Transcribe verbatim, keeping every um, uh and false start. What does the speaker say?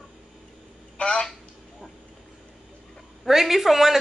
Huh? Rate me from one to